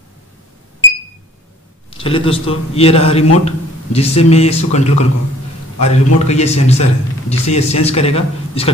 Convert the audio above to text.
चलिए दोस्तों, ये रहा रिमोट जिससे मैं इसको कंट्रोल करूँगा और रिमोट का ये सेंसर है जिससे ये सेंस करेगा इसका।